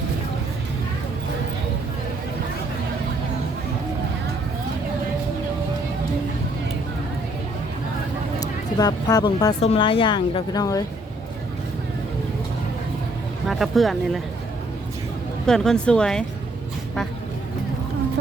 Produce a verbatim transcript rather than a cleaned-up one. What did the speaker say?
สิว่าพาเบิ่งพาส้มหลายอย่างอยู่ดอกพี่น้องเอ้ย มากับเพื่อนนี่แหละ เพื่อนคนสวย ไป.